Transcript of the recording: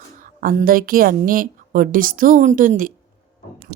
అందరికీ అన్నీ వడ్డిస్తూ ఉంటుంది.